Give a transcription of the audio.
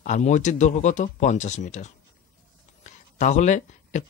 আর মইটির দৈর্ঘ্য কত? 50 মিটার। তাহলে এর